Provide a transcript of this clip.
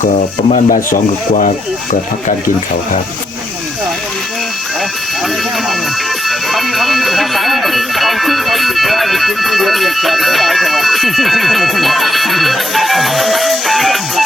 ก็ประมาณบ่าย 2 กว่าๆ ก็พักการกินข้าวครับ